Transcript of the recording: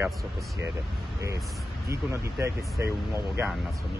Ragazzo possiede. E dicono di te che sei un nuovo Ganna, sono